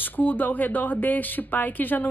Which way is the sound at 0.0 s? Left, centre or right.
Left.